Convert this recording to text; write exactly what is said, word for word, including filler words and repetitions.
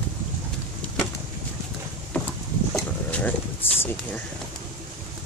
Alright, let's see here.